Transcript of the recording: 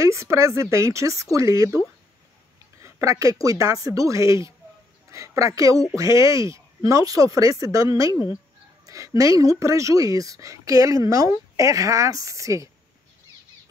Ex-presidente escolhido para que cuidasse do rei, para que o rei não sofresse dano nenhum, nenhum prejuízo, que ele não errasse.